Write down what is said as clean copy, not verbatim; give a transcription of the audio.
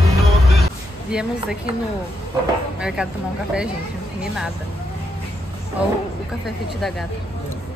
Viemos aqui no mercado tomar um café, gente. Não comi nada. Olha o café fit da gata.